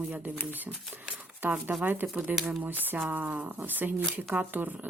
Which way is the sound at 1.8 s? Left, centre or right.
Right.